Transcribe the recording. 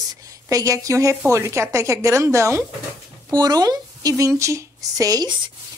Peguei aqui um repolho que até que é grandão, por 1,26.